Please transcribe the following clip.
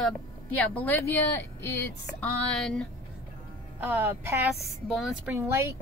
Yeah, Bolivia. It's on past Boiling Spring Lake.